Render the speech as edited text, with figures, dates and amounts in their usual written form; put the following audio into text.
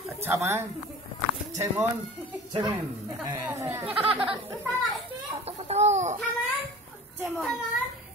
Caman, cemon, cemen. Foto-foto. Cemon.